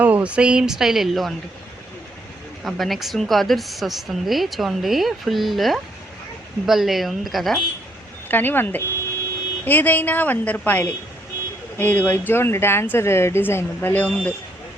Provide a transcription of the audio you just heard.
ఓ same style yellow అండి. అబ్బా, next ఇంకో అదర్స్ వస్తుంది చూడండి. ఫుల్ భలే ఉంది కదా, కానీ 100. ఏదైనా 100 రూపాయలే. ఇదిగో ఇది చూడండి, డాన్సర్ డిజైన్ భలే ఉంది.